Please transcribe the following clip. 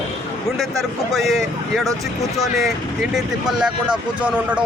గుండె తరుక్కుపోయి ఏడొచ్చి కూర్చొని తిండి తిప్పలు లేకుండా కూర్చొని ఉండడం.